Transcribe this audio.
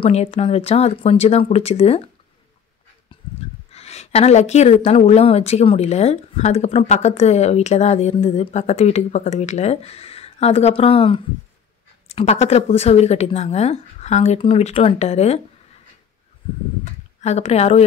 பண்ணி எடுத்துன்னு வந்து வச்சோம். அது கொஞ்சம் தான் குடிச்சிது. ஏன்னா லக்கி இருக்கிறதுனால உள்ளவும் வச்சிக்க முடியல. அதுக்கப்புறம் பக்கத்து வீட்டில் தான் அது இருந்தது, பக்கத்து வீட்டுக்கு பக்கத்து வீட்டில். அதுக்கப்புறம் பக்கத்தில் புதுசாக வீடு கட்டியிருந்தாங்க, அங்கே எடுத்துன்னு போய் விட்டுட்டு வந்துட்டார். அதுக்கப்புறம் யாரோ.